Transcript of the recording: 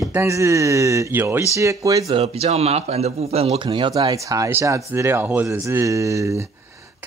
但是有一些规则比较麻烦的部分，我可能要再查一下资料，或者是。